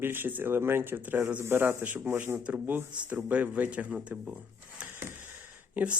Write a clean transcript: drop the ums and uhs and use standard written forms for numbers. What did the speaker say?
Більшість елементів треба розбирати, щоб можна трубу з труби витягнути було. І все.